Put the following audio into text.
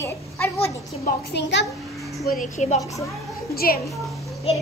और वो देखिए बॉक्सिंग का, वो देखिए बॉक्सिंग जिम। ये।